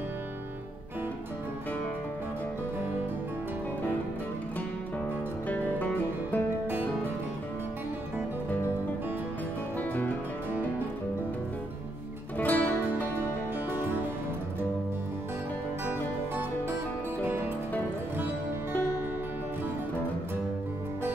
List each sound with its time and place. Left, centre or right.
5.5 s music: left
9.8 s music: left
12.4 s music: left
13.1 s music: right
15.8 s music: right